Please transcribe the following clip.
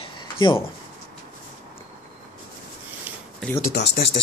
Joo. Eli otetaan tästä.